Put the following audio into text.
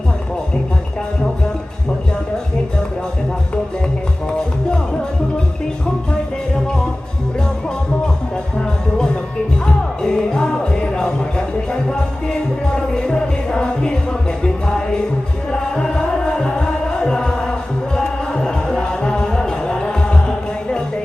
ท่านบอกให้ท่านการน้องรักสมจากน้ำเพชรน้ำเราจะทำร่วมแรงแข่งขอเพื่อทุนสิ่งของไทยในระบอบเราขอมอบศรัทธาถือว่าทำกิน เอเอาเอเรามากันด้วยกันทำกินเรามีเรื่องที่ทำกินมาแผ่นดินไทยลาลาลาลาลาลาลาลาลาลาลาลาลาลา ไทยน้ำใจ